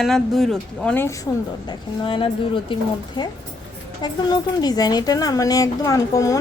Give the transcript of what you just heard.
আনা 2 রতি, অনেক সুন্দর। দেখেন 9 আনা 2 রতির মধ্যে একদম নতুন ডিজাইন এটা না, মানে একদম আনকমন।